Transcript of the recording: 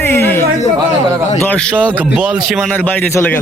দর্শক, বল সীমানার বাইরে চলে গেল।